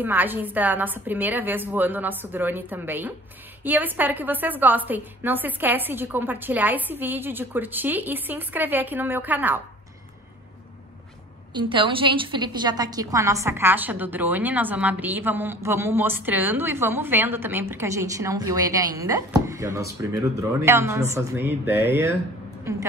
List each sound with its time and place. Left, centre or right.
0.0 s a woman's voice: centre
11.5 s a woman's voice: centre